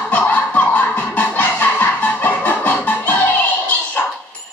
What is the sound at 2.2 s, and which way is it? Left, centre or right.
Music, left.